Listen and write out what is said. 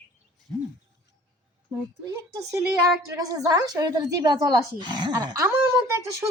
মানে তুই একটা ছেলে আর একটার কাছে যাস, ওই তোর জিভা চলাসি, আর আমার মধ্যে একটা।